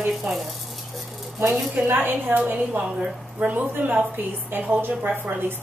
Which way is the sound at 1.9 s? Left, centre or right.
Right.